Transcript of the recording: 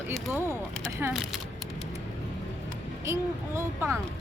이거 잉어빵.